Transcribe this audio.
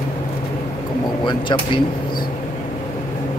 Como buen chapín.